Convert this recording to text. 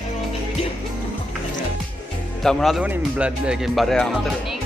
තව මොනවද ඕනේ බ්ලඩ් එකෙන් බර අමතරව?